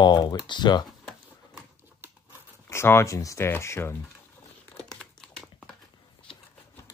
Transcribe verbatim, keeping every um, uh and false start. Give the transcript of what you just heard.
Oh, it's a charging station.